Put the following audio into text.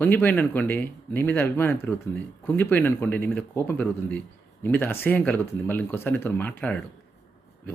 పొంగిపోయింది అనుకోండి, నీ మీద అభిమానం పెరుగుతుంది. కుంగిపోయింది అనుకోండి, నీ మీద కోపం పెరుగుతుంది, నీ మీద అసహ్యం కలుగుతుంది. మళ్ళీ ఇంకోసారి నీతో మాట్లాడడు.